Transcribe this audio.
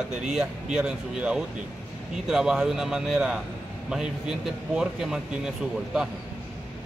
Baterías pierden su vida útil y trabaja de una manera más eficiente porque mantiene su voltaje.